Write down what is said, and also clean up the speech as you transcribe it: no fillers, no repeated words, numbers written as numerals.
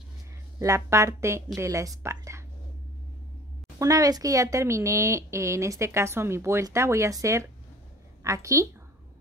la parte de la espalda. Una vez que ya terminé en este caso mi vuelta, voy a hacer aquí.